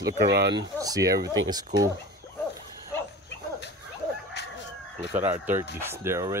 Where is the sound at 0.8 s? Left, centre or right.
Centre.